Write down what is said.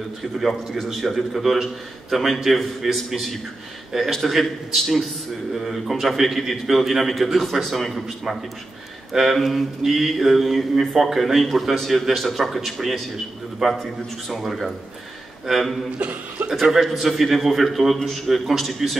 Territorial Portuguesa das Sociedades Educadoras também teve esse princípio. Esta rede distingue-se, como já foi aqui dito, pela dinâmica de reflexão em grupos temáticos e enfoca na importância desta troca de experiências, de debate e de discussão alargada. Através do desafio de envolver todos, constitui-se